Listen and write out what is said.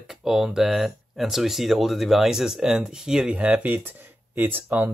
On that, and so we see all the devices, and here we have it. It's on.